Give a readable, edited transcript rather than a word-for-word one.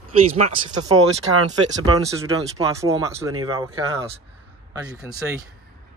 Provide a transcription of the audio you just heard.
These mats, if they're for this car and fits, are bonuses. We don't supply floor mats with any of our cars, as you can see.